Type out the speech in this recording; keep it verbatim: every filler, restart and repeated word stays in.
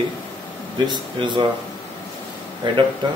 This is a adapter.